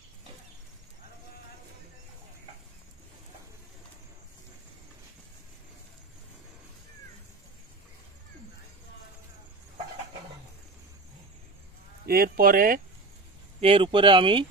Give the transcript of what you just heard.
এরপরে এর উপরে আমি